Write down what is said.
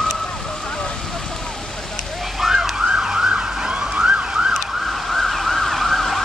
(no speech)